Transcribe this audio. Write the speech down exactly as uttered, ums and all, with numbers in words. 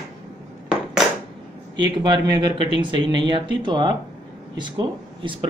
एक बार में अगर कटिंग सही नहीं आती तो आप इसको इस पर।